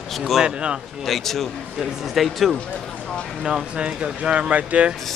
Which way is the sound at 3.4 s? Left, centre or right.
Centre.